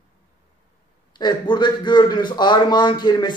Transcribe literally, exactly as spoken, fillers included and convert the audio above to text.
Evet, buradaki gördüğünüz armağan kelimesi.